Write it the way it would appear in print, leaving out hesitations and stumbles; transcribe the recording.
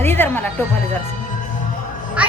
दे जर मला टोप घालू जरा.